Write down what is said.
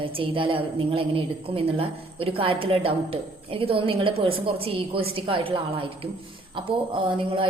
ചെയ്താൽ നിങ്ങളെങ്ങനെ എടുക്കും എന്നുള്ള ഒരു കാര്യത്തിലുള്ള ഡൗട്ട്. എനിക്ക് തോന്നുന്നു നിങ്ങളുടെ പേഴ്സൺ കുറച്ച് ഈഗോയിസ്റ്റിക് ആയിട്ടുള്ള ആളായിരിക്കും. അപ്പോൾ നിങ്ങളായിട്ട്.